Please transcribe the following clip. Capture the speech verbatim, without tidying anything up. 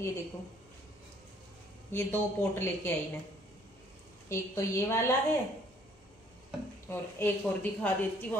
ये देखो, ये दो पोट लेके आई मैं, एक तो ये वाला है और एक और दिखा देती हूँ।